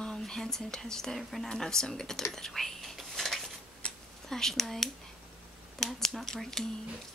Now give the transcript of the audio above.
Hand sanitizer that I run out of, so I'm gonna throw that away. Flashlight. That's not working.